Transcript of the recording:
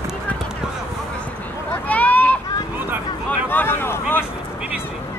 Vymysli.